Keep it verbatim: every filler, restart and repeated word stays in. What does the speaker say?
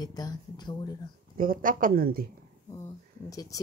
됐다. 겨울이라. 내가 닦았는데. 어, 이제.